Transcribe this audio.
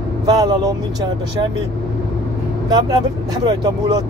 Vállalom, nincsen ebben semmi. Nem rajtam múlott.